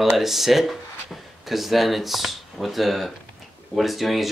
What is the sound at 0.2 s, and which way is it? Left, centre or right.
Speech, centre.